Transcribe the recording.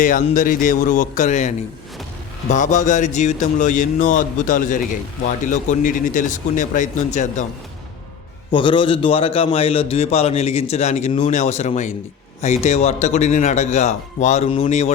అందరి దేవుడు ఒక్కరే అని. బాబాగారి జీవితంలో ఎన్నో అద్భుతాలు జరిగాయి. వాటిలో కొన్నిటిని తెలుసుకునే ప్రయత్నం చేద్దాం. ఒకరోజు ద్వారకామాయిలో ద్వీపాలను వెలిగించడానికి నూనె అవసరమైంది. అయితే వర్తకుడిని అడగగా వారు నూనె.